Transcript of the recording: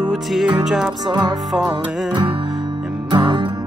Teardrops are falling, and my